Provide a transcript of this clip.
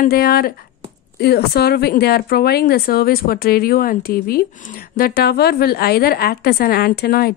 And they are providing the service for radio and TV. The tower will either act as an antenna.